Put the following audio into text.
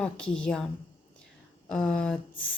Ракія.